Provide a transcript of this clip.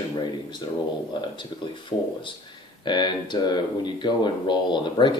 Ratings, they're all typically 4s. And when you go and roll on the brake